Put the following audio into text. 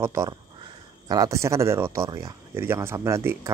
Rotor. Karena atasnya kan ada rotor ya. Jadi jangan sampai nanti.